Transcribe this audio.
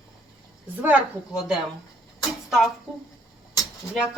Зверху кладемо підставку для